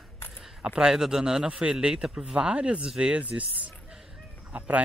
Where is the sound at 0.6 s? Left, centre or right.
Centre.